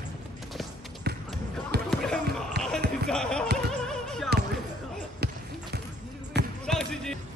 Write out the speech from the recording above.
干嘛你在？吓我一跳！上去。